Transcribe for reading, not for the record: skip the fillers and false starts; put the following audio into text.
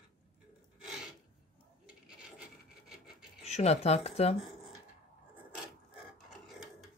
Şuna taktım.